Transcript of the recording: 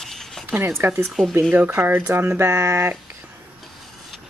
And it's got these cool bingo cards on the back.